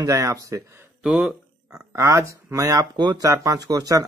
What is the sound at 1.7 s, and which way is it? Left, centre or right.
Speech, right.